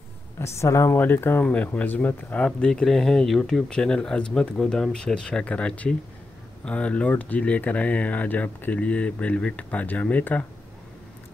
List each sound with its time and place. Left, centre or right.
0.4 s speech: left
1.4 s speech: left